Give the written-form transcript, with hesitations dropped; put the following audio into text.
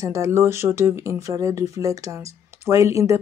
and a low shortwave infrared reflectance, while in the